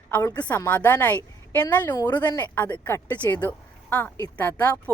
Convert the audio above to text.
അവൾക്ക് സമാധാനായി. എന്നാൽ നൂറ് തന്നെ അത് കട്ട് ചെയ്തു. ആ ഇത്താത്ത.